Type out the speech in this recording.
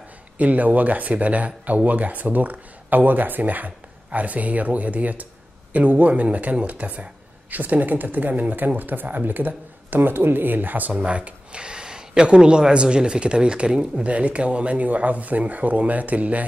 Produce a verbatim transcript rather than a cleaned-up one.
إلا وجع في بلاء أو وجع في ضر أو وجع في محن. عارف إيه هي الرؤية ديت؟ الوجوع من مكان مرتفع. شفت إنك أنت بتجع من مكان مرتفع قبل كده؟ طب ما تقول لي إيه اللي حصل معاك؟ يقول الله عز وجل في كتابه الكريم: ذلك ومن يعظم حرمات الله.